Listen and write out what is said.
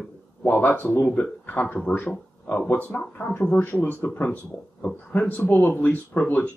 While that's a little bit controversial, what's not controversial is the principle. The principle of least privilege.